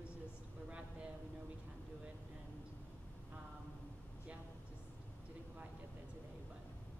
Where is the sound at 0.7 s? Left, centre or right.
Centre.